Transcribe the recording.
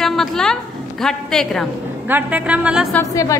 मतलब घटते क्रम, घटते क्रम मतलब सबसे बड़ी।